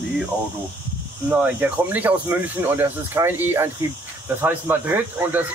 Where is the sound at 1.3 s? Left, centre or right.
Centre.